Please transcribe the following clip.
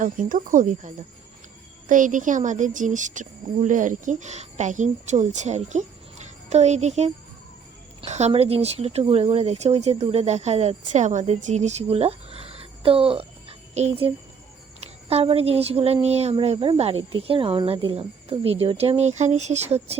কিন্তু খুবই ভালো। তো এইদিকে আমাদের জিনিসগুলো আর কি প্যাকিং চলছে আর কি। তো এইদিকে আমরা জিনিসগুলো একটু ঘুরে ঘুরে দেখছি, ওই যে দূরে দেখা যাচ্ছে আমাদের জিনিসগুলো। তো এই যে তারপরে জিনিসগুলো নিয়ে আমরা এবার বাড়ির দিকে রওনা দিলাম। তো ভিডিওটি আমি এখানেই শেষ করছি।